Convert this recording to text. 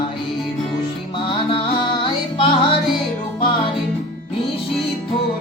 এর সীমানায় পাহাড়ের ওপারে নিষিদ্ধ।